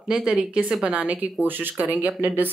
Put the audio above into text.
अपने तरीके से बनाने की कोशिश करेंगे, अपने।